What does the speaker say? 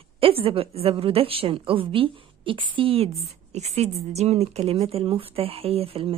If the production of B exceeds، exceeds دي من الكلمات المفتاحية في.